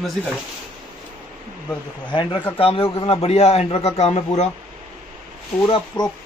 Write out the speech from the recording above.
नजदीक आ जाओ। बस देखो हैंडवर्क का काम देखो कितना बढ़िया हैंडवर्क का काम है, पूरा पूरा।